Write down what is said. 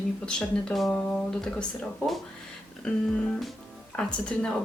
Mi potrzebny do tego syropu. A cytrynę.